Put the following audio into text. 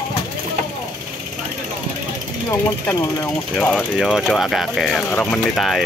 Iya ngonten oleh. Yo yo ojo akeh-akeh, 2 menit ae.